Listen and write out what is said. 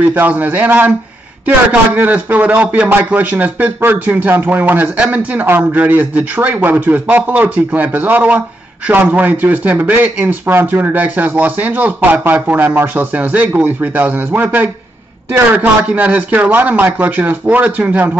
3000 has Anaheim. Derek Hockey has Philadelphia. My Collection has Pittsburgh. Toontown 21 has Edmonton. Armed Ready has Detroit. Web2 has Buffalo. T-Clamp has Ottawa. Sean's 182 has Tampa Bay. Inspiron 200X has Los Angeles. 5549 Marshall has San Jose. Goalie 3000 has Winnipeg. Derek Hockey Nut has Carolina. My Collection has Florida. Toontown